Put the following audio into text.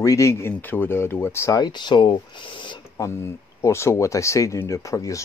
Reading into the website, so on also what I said in the previous